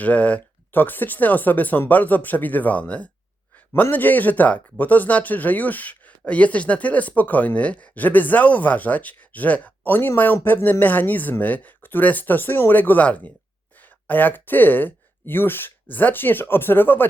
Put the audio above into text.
Że toksyczne osoby są bardzo przewidywalne? Mam nadzieję, że tak, bo to znaczy, że już jesteś na tyle spokojny, żeby zauważać, że oni mają pewne mechanizmy, które stosują regularnie. A jak ty już zaczniesz obserwować